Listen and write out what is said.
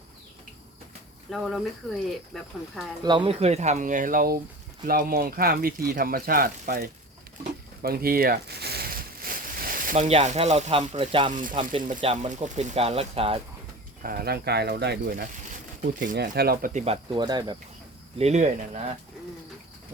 เราไม่เคยแบบผ่อนคลายอะไร เราไม่เคยทำไง เรามองข้ามวิธีธรรมชาติไป บางทีอ่ะบางอย่างถ้าเราทำประจำทำเป็นประจำมันก็เป็นการรักษาร่างกายเราได้ด้วยนะ พูดถึงอ่ะถ้าเราปฏิบัติตัวได้แบบเรื่อยๆนะนะ อืม